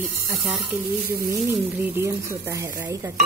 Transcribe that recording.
अचार के लिए जो मेन इंग्रेडिएंट्स होता है राई का।